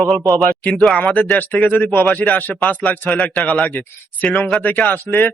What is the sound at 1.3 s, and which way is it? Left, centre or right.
Speech, left.